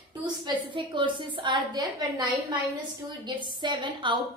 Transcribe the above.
Two specific courses are there where 9 minus 2 gives 7 out.